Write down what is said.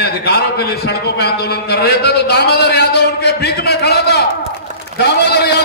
अधिकारों के लिए सड़कों पर आंदोलन कर रहे थे तो दामोदर यादव उनके बीच में खड़ा था। दामोदर यादव।